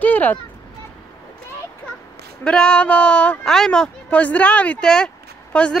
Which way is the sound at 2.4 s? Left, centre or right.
Centre.